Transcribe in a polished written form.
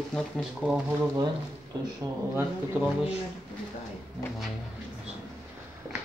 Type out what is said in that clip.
Заступник міського голови, той що Олег Петрович. Не доповідає. Немає.